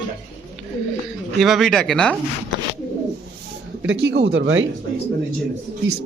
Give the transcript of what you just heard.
এভাবেই ডাকে না? এটা কি কবুতর ভাই? স্প্যানিশ জিনিস।